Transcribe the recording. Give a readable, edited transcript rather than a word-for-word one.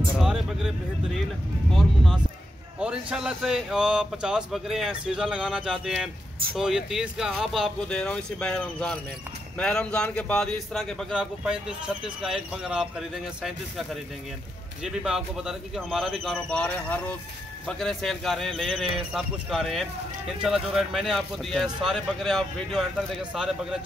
सारे बकरे बेहतरीन और मुनासिब और इंशाल्लाह से 50 बकरे हैं, सीज़न लगाना चाहते हैं तो ये 30 का अब आपको दे रहा हूँ इसी माह रमज़ान में। माह रमज़ान के बाद इस तरह के बकरा आपको 35-36 का एक बकरा आप खरीदेंगे, 37 का खरीदेंगे। ये भी मैं आपको बता रहा हूँ क्योंकि हमारा भी कारोबार है, हर रोज़ बकरे सेल कर रहे हैं, ले रहे हैं, सब कुछ कर रहे हैं। इंशाल्लाह जो रेट मैंने आपको दिया है, सारे बकरे आप वीडियो एंड तक देखें, सारे बकरे।